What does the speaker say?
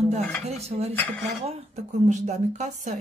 Да, скорее всего, Лариска права. Такой, может, да, Микаса.